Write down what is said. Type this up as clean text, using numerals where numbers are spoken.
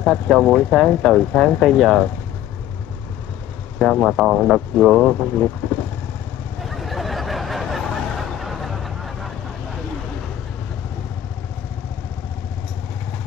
Khách cho buổi sáng từ sáng tới giờ sao mà toàn đực rựa không vậy?